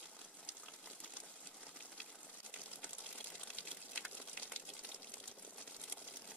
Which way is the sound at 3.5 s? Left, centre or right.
Left.